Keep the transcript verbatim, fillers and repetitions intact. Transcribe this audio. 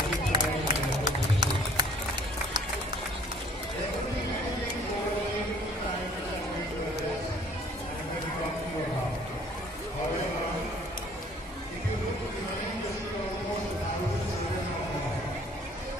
There are going to be many things over a period of time which I'm going to address and I'm going to talk to you about. However, if you look behind, you see almost a thousand children or more.